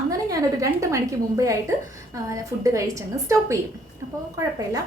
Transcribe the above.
അങ്ങനെ ഞാനൊരു 2 മണിക്ക് മുമ്പേ ആയിട്ട് ഫുഡ് കഴിച്ചങ്ങ് സ്റ്റോപ്പ് ചെയ്യും. അപ്പോൾ കുഴപ്പമില്ല.